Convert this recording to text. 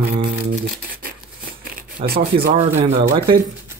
and I saw his art and I liked it.